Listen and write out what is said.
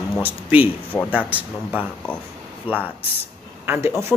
Must be for that number of flats. And they often